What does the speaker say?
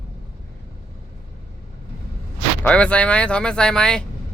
ถอยมาใส่ไหมถอยมาใส่ไหม